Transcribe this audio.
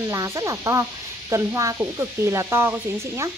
Lá rất là to, cần hoa cũng cực kỳ là to cô chú anh chị nhé.